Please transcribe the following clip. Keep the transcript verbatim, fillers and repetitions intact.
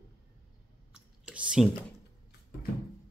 Cinco.